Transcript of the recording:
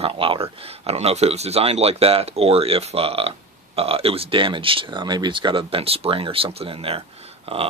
Out louder. I don't know if it was designed like that or if it was damaged. Maybe it's got a bent spring or something in there.